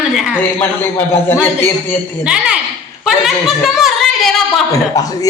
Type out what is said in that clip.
हे म्हणले मग बाजार येत येत येत येत. नाही नाही, 50 पासून मोर राहिले बापू आपलं. असं.